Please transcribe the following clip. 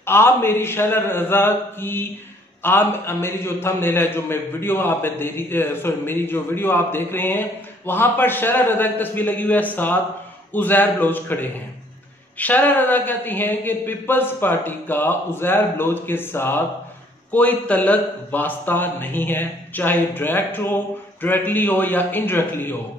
आप मेरी शहला रजा की, आप मेरी जो थंबनेल है, जो मैं वीडियो आप दे रही, सॉरी मेरी जो वीडियो आप देख रहे हैं, वहां पर शहला रजा की तस्वीर लगी हुई है, साथ उज़ैर बलोच खड़े हैं। शहला रजा कहती हैं कि पीपल्स पार्टी का उज़ैर बलोच के साथ कोई तल्लुक वास्ता नहीं है, चाहे डायरेक्टली हो या इनडायरेक्टली हो।